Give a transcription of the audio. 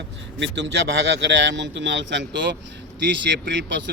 मी तुमच्या भागाकडे आहे म्हणून तुम्हाला सांगतो, 30 एप्रिलपासून.